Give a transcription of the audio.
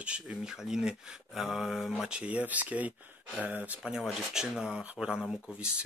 Michaliny Maciejewskiej. Wspaniała dziewczyna, chora na mukowiscydozę.